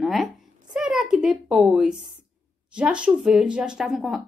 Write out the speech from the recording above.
Não é? Será que depois já choveu, eles já estavam